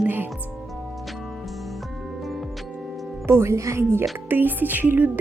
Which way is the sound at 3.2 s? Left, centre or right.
Right.